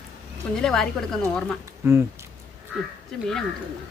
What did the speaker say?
കുഞ്ഞിലെ വാരി കൊടുക്കുന്ന ഓർമ്മ. ഇച്ചിരി മീനങ്ങോട്ട് തിന്നു.